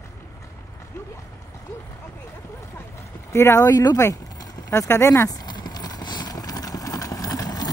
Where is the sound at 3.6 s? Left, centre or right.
Left.